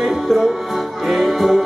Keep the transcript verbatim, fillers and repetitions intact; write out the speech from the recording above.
Maestro que